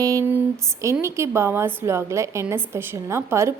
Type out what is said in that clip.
Friends, இன்றைக்கி பாவாஸ் vlogல என்ன ஸ்பெஷல்னால் பருப்பு.